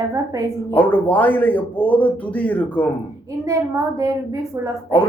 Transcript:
Ever praising you. அவருடைய வாயில எப்போதும் துதி இருக்கும். In their mouth they will be full of praise.